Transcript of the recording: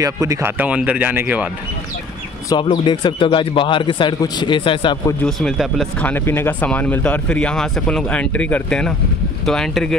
आपको दिखाता हूँ अंदर जाने के बाद। सो आप लोग देख सकते हो गाइस बाहर की साइड कुछ ऐसा ऐसा आपको जूस मिलता है, प्लस खाने पीने का सामान मिलता है। और फिर यहाँ से अपन लोग एंट्री करते हैं ना, तो एंट्री गेट।